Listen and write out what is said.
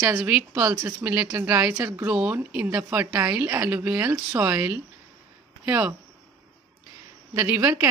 As wheat, pulses, millet and rice are grown in the fertile alluvial soil here. The river